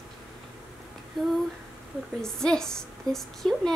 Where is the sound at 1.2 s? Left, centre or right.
Centre.